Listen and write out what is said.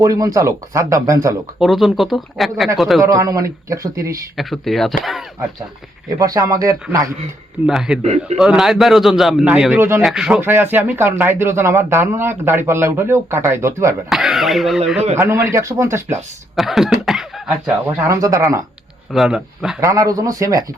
পরিমন চালক, সাদ্দাম ভ্যান চালক। ওর ওজন কত? এক কথায় ধরো আনুমানিক 130। 130। আচ্ছা। আচ্ছা, এপাশে আমাদের নাহিদ। নাহিদ ভাই, ও নাহিদ ভাইয়ের ওজন যা নাহিদের ওজন একটু সংশয় আছি আমি, কারণ নাহিদের ওজন আমার ধারণা দাড়ি পাল্লায় উঠালেও কাটায় ধরতে পারবে না। আনুমানিক 150 প্লাস। আচ্ছা, ওপাশে হারামজাদা রানা। রানা। রানার ওজনও সেম একই।